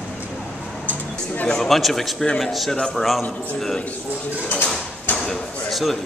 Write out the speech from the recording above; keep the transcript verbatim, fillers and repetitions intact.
We have a bunch of experiments set up around the, the, the facility.